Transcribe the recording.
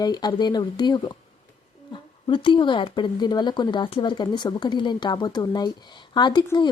అరుదైన వృత్తియోగం ఏర్పడింది. దీనివల్ల కొన్ని రాశుల వారికి అన్ని శుభఘడియలు రాబోతూ ఉన్నాయి. ఆర్థికంగా.